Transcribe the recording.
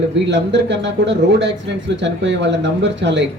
వీళ్ళందరికన్నా కూడా రోడ్ యాక్సిడెంట్స్లో చనిపోయే వాళ్ళ నంబర్ చాలా ఎక్కువ.